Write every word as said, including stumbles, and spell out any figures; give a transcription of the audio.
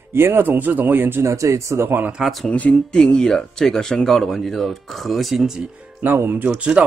言而总之，总而言之呢，这一次的话呢，它重新定义了这个身高的玩具叫做核心级，那我们就知道。